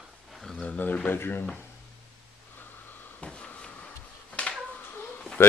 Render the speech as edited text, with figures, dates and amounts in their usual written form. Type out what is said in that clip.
And then another bedroom.